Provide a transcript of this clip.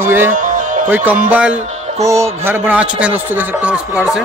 हुए, कोई कंबल को घर बना चुके हैं दोस्तों, देख सकते हो इस प्रकार से।